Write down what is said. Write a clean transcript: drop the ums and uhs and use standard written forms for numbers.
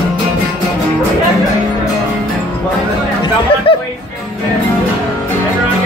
Someone please. Everyone.